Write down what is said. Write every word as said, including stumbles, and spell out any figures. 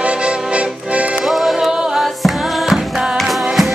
Coroa Santa.